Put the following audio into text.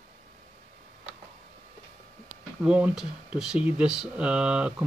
Want to see this.